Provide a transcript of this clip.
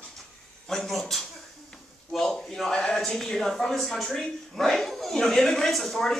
Why not? Well, you know, I take it you're not from this country, right? You know, immigrants, authorities.